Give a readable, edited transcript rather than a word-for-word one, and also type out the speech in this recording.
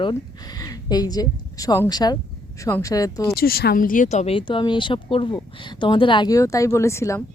এই যে সংসারে তো কিছু সামলিয়ে তবেই তো আমি এসব করব। তোমাদের আগেও তাই বলেছিলাম।